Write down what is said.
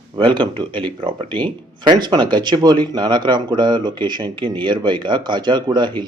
Welcome to Eli Property. Friends, మన గచ్చిబౌలి నానక్రామ్గూడ లొకేషన్కి near బైగా Khajaguda hill.